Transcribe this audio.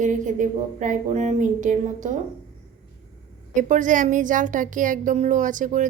রেখে দেব প্রায় 15 মিনিটের মতো। এ পর্যায়ে আমি জালটাকে একদম লো আঁচে করে।